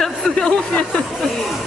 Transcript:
Селфи.